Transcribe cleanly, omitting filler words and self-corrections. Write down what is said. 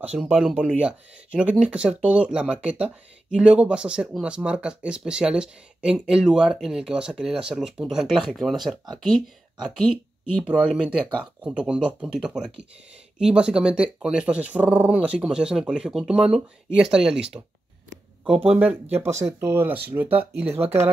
Hacer un palo, un palo y ya, sino que tienes que hacer toda la maqueta y luego vas a hacer unas marcas especiales en el lugar en el que vas a querer hacer los puntos de anclaje, que van a ser aquí, aquí y probablemente acá, junto con dos puntitos por aquí. Y básicamente con esto haces frrrr, así como se hace en el colegio con tu mano, y ya estaría listo. Como pueden ver, ya pasé toda la silueta y les va a quedar.